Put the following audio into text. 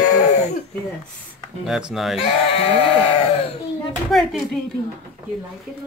Like this. That's nice. Happy birthday, baby. You like it?